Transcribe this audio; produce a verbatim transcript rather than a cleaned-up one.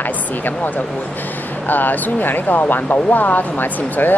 使，咁我就會誒、呃、宣揚呢個環保啊，同埋潛水。